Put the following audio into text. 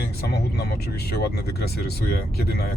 Samochód nam oczywiście ładne wykresy rysuje, kiedy na